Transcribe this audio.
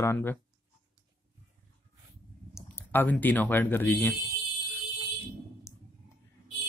अब इन तीनों को ऐड कर दीजिए।